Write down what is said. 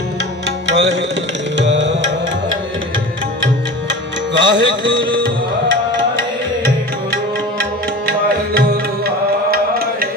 Waheguru Waheguru.